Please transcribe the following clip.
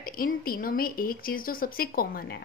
इन तीनों में एक चीज़ जो सबसे कॉमन है।